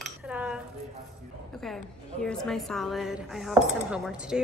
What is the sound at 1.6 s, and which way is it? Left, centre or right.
A woman's voice, centre.